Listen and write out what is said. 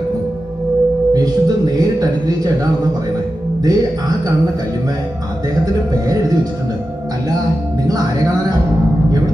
വിശുദ്ധ നേരിട്ട് അനുഗ്രഹിച്ച ഇടാണെന്നാ പറയണേ. ദേ ആ കാണുന്ന കല്ലുമ്മ അദ്ദേഹത്തിന്റെ പേരെഴുതി വെച്ചിട്ടുണ്ട്. അല്ല, നിങ്ങൾ ആരെ കാണാനാ? എവിടെ?